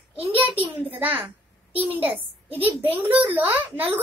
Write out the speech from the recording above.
India team ఉంది కదా, team Indus, ఇది బెంగళూరులో నలుగురు.